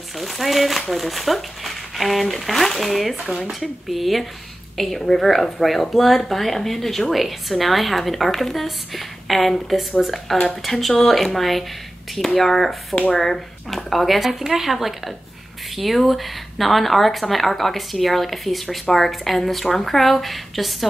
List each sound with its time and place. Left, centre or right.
0.2 s a woman's voice: centre
10.3 s speech: left
10.6 s a woman's voice: centre